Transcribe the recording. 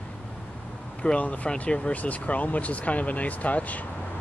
Grill on the front here versus chrome, which is kind of a nice touch.